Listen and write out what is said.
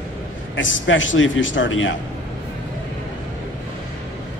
Especially if you're starting out.